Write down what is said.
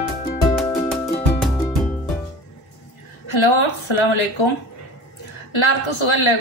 Hello, അസ്സലാമു അലൈക്കും. എല്ലാവർക്കും സുഖമല്ലേ?